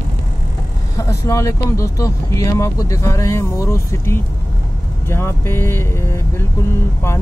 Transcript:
अस्सलाम वालेकुम दोस्तों, ये हम आपको दिखा रहे हैं मोरो सिटी, जहाँ पे बिल्कुल पानी।